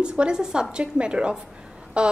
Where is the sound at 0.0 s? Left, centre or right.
Centre.